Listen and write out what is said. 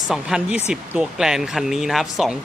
2020 ตัวแกรนคันนี้นะครับ